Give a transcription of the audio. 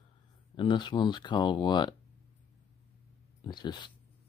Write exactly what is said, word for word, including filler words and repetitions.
And this one's called what? It's just.